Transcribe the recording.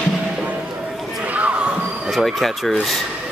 That's why catchers.